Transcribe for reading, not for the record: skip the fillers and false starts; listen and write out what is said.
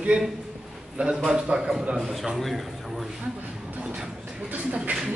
ግን ለህዝባችሁ ታካፍላላችሁ።